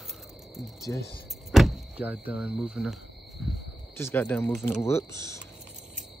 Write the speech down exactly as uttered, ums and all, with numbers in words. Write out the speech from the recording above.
We just got done moving the, just got done moving the whips.